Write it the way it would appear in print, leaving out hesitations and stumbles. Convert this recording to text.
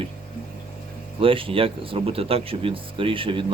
Клешні, як зробити так, щоб він скоріше відновився.